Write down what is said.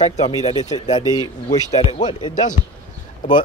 Effect on me that they wish that it would. It doesn't. But